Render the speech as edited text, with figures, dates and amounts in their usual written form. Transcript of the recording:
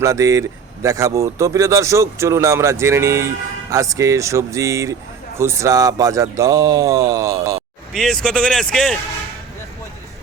আপনাদের দেখাবো। তো প্রিয় দর্শক, চলুন আমরা জেনে নিই আজকে সবজির খুচরা বাজার দর। পেঁয়াজ কত করে আজকে?